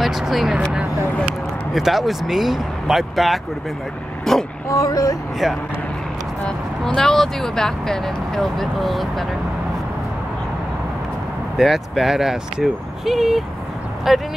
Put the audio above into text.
Much cleaner than that though. If that was me, my back would have been like, boom. Oh, really? Yeah. Well, now I'll do a back bend and it'll look better. That's badass too. I didn't.